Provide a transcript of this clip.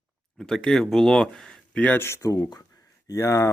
І таких було 5 штук. Я